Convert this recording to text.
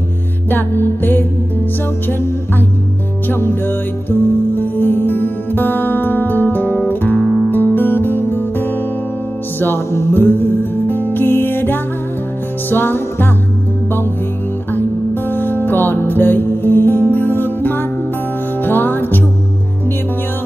Đặt tên dấu chân anh trong đời tôi. Giọt mưa kia đã xóa tan bóng hình anh, còn đây nước mắt hòa chung niềm nhớ.